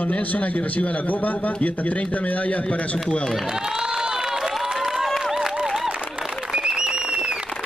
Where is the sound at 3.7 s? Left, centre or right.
Right.